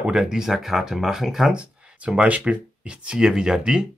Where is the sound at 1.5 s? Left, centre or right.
Right.